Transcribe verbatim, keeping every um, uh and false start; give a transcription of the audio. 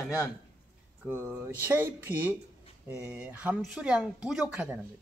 그 쉐입이 함수량 부족하다는 거죠.